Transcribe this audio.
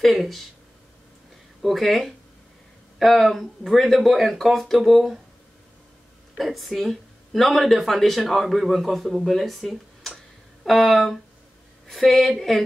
Finish. Okay. Breathable and comfortable. Let's see. Normally the foundation are breathable and comfortable, but let's see. Fade and